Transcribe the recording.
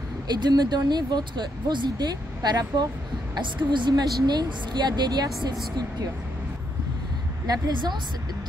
Et de me donner vos idées par rapport à ce que vous imaginez, ce qu'il y a derrière cette sculpture. La présence